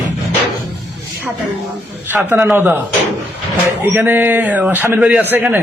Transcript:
সাতানা নওদা। এখানে স্বামীর বাড়ি আছে এখানে?